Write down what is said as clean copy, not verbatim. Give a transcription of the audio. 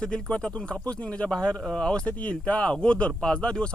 येईल किंवा त्यातून कापूस निघण्याच्या बाहेर अवस्थेत येईल त्या अगोदर 5-10 दिवस.